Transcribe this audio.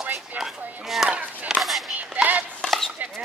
Right there playing. Yeah. I mean, that's.